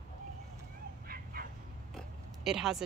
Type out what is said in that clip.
It has a